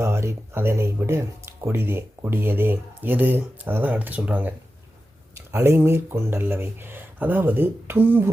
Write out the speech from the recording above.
அதனை விட கொடியதே. எது? அதை தான் அடுத்து சொல்கிறாங்க. அலைமேற்கொண்டல்லவை, அதாவது.